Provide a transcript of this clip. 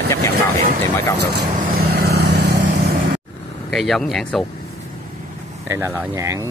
Chấp nhận bảo hiểm thì mới trồng được. Cây giống nhãn xuồng. Đây là loại nhãn.